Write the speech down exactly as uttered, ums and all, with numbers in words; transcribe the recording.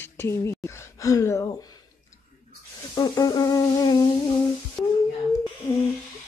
T V. Hello.